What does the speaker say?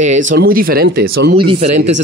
Son muy diferentes, son muy diferentes.